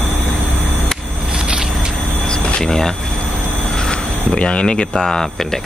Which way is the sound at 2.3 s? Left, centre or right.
Left.